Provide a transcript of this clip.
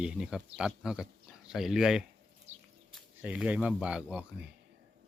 นี่ครับ ตัดเฮาก็ใส่เลื่อย ใส่เลื่อยมาบากออกนี่